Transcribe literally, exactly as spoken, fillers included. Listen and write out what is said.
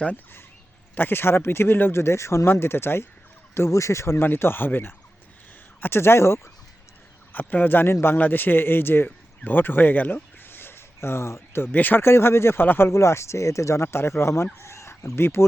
চান, তাকে সারা পৃথিবীর লোক যদি সম্মান দিতে চায় তবু সে সম্মানিত হবে না। আচ্ছা, যাই হোক, আপনারা জানেন বাংলাদেশে এই যে ভোট হয়ে গেল, তো বেসরকারিভাবে যে ফলাফলগুলো আসছে এতে জনাব তারেক রহমান বিপুল।